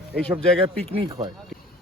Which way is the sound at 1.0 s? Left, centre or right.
Centre.